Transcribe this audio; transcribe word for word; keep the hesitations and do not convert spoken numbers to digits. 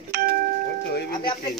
ওই তো ওই। আমি আপনাকে।